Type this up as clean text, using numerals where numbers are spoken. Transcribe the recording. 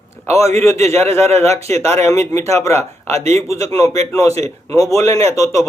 આવા વિરોધી જ્યારે જ્યારે જાગશે તારે અમિત મીઠાપરા આ દેવી પૂજકનો પેટનો છે, નો બોલે ને તો.